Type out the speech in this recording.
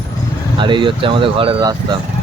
আর এই হচ্ছে আমাদের ঘরের রাস্তা।